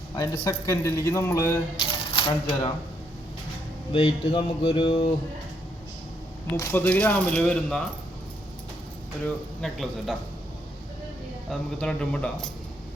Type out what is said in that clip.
അതിന്റെ സെക്കൻഡിലേക്ക് നമ്മൾ കാണിച്ചു തരാം. വെയിറ്റ് നമുക്കൊരു 30 ഗ്രാമിൽ വരുന്ന ഒരു നെക്ലസ് കേട്ടോ. അത് നമുക്ക് ത്രെഡും ഇടാം.